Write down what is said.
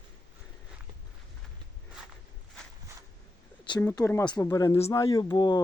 Чи мотор масло бере, не знаю, бо.